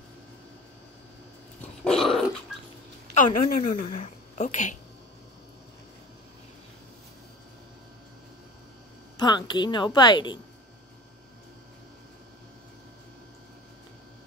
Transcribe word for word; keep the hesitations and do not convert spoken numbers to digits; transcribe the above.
Oh, no, no, no, no, no. Okay. Punky, no biting.